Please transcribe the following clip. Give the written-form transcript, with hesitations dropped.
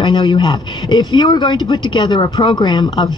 I know you have. If you were going to put together a program of